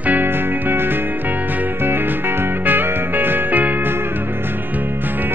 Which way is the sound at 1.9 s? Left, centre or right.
Right.